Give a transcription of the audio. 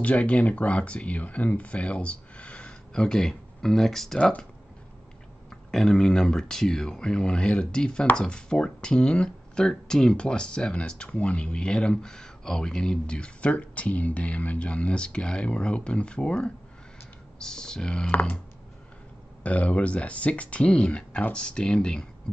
Gigantic rocks at you and fails. Okay, next up, enemy number 2. We want to hit a defense of 14. 13 plus 7 is 20. We hit him. Oh, we need to do 13 damage on this guy we're hoping for. So, what is that? 16. Outstanding.